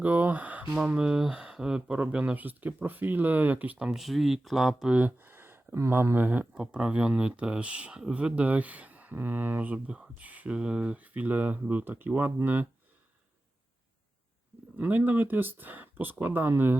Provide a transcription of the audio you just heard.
Mamy porobione wszystkie profile, jakieś tam drzwi, klapy. Mamy poprawiony też wydech, żeby choć chwilę był taki ładny. No i nawet jest poskładany.